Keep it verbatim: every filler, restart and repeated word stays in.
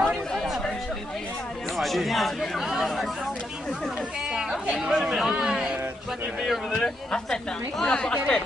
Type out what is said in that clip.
No idea. You be over there? Aspetta, aspetta.